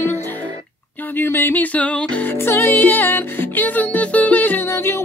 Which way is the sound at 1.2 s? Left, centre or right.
Left.